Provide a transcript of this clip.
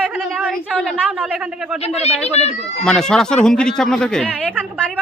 এখানে নেওয়ার ইচ্ছা হলে নাও, নাহলে এখান থেকে গর্জন ধরে বাইরে করে দিব। মানে সরাসরি হুমকি দিচ্ছে আপনাদেরকে? হ্যাঁ, এখান বাড়ি।